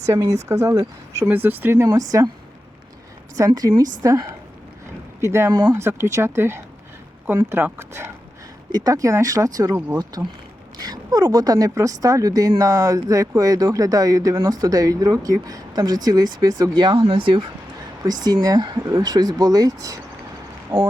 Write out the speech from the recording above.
Мені сказали, що ми зустрінемося в центрі міста, підемо заключати контракт. І так я знайшла цю роботу. Ну, робота непроста, людина, за якою я доглядаю 99 років, там вже цілий список діагнозів, постійно щось болить.